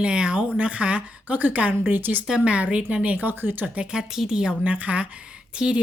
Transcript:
แล้วนะคะก็คือการ register marriage นั่นเองก็คือจดได้แค่ที่เดียวนะคะที่เดียว